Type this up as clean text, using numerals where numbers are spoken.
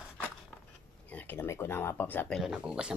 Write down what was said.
Yan, kinamay ko na, mga paps, pero naghugas.